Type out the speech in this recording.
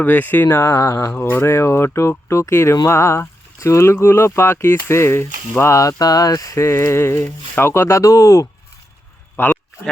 বেশি না, ওরে ও টুকটুকির মা, চুলগুলো পাকিছে বাতাসে। শওকত দাদু ভালো।